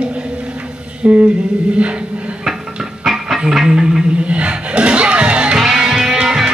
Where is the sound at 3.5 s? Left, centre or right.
Centre.